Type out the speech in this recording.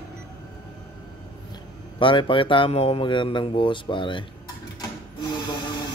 Pare, pakita mo ako magandang buhos, pare.